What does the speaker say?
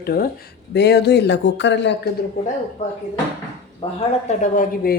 ಬೇಯೋದು ಇಲ್ಲ. ಕುಕ್ಕರಲ್ಲಿ ಹಾಕಿದ್ರು ಕೂಡ ಉಪ್ಪು ಹಾಕಿದರೆ ಬಹಳ ತಡವಾಗಿ.